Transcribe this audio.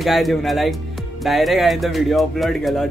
काय दिवना, लायक डायरेक्ट हांवें तो व्हिडिओ अपलोड केलो.